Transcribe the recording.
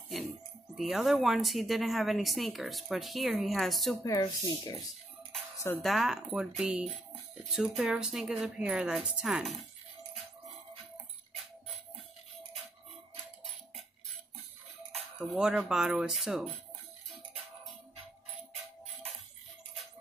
And the other ones, he didn't have any sneakers, but here he has two pair of sneakers. So that would be the two pair of sneakers up here, that's 10. The water bottle is 2.